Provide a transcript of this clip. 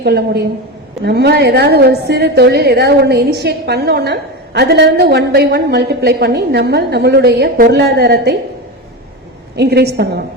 கொள்ள முடியும். நம்ம ஏதாவது ஒரு சிறு தொழில் ஏதாவது ஒன்று இனிஷியேட் பண்ணோம்னா அதுல இருந்து one by one multiply பண்ணி நம்மளுடைய பொருளாதாரத்தை இன்க்ரீஸ் பண்ணலாம்.